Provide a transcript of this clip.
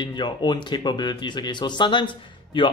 In your own capabilities, okay? So sometimes you are